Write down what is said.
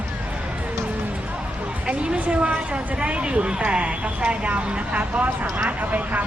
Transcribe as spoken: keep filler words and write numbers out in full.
อืม อันนี้ไม่ใช่ว่าจะจะได้ดื่มแต่กาแฟดำนะคะ ก็สามารถเอาไปทำ